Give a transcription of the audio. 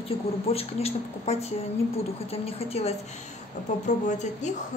Beauty Guru. Больше, конечно, покупать не буду, хотя мне хотелось попробовать от них.